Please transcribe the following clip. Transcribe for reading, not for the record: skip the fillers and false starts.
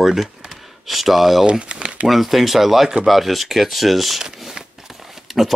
Style. One of the things I like about his kits is if